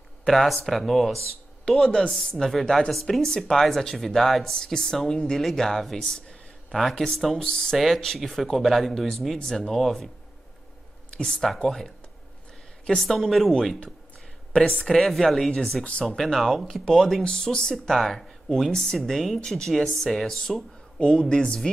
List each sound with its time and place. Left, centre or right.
0.3 s speech: centre
1.7 s speech: centre
7.3 s speech: centre
7.7 s speech: centre
11.1 s speech: left
11.4 s speech: centre
14.9 s speech: centre
15.8 s speech: left
16.2 s speech: centre
16.6 s speech: centre
17.2 s speech: centre